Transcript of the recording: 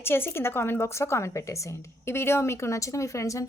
చేసి కింద కామెంట్ బాక్స్లో కామెంట్ పెట్టేసేయండి. ఈ వీడియో మీకు నచ్చితే మీ ఫ్రెండ్స్ అండ్